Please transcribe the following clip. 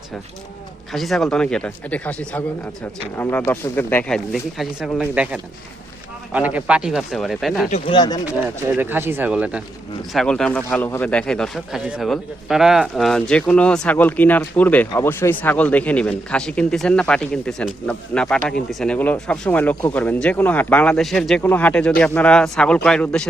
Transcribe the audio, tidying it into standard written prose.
আচ্ছা, খাসি ছাগল তো নাকি এটা? এটা খাসি ছাগল। আচ্ছা আচ্ছা, আমরা দর্শকদের দেখাই, দেখি খাসি ছাগল নাকি দেখা দেন, অনেকে পাটি ভাবতে পারে, তাই না? একটু ঘুরা দেন। আচ্ছা, এই যে খাসি ছাগল, এটা ছাগলটা আমরা ভালোভাবে দেখাই দর্শক, খাসি ছাগল। আপনারা যে কোনো ছাগল কেনার পূর্বে অবশ্যই ছাগল দেখে নেবেন, খাসি কিনতেছেন না পাটি কিনতেছেন না পাটা কিনতেছেন, এগুলো সবসময় লক্ষ্য করবেন। যে কোনো হাট, বাংলাদেশের যে কোনো হাটে যদি আপনারা ছাগল ক্রয়ের উদ্দেশ্যে।